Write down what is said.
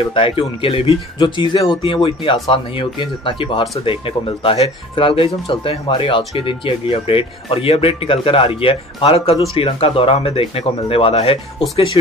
बताया कि उनके लिए भी जो चीजें होती हैं वो इतनी आसान नहीं होती हैं जितना कि बाहर से देखने को मिलता है। फिलहाल गाइस हम चलते हैं हमारे आज के दिन की अगली अपडेट, और ये अपडेट निकल कर आ रही है भारत का जो श्रीलंका दौरा हमें देखने को मिलने वाला है उसके।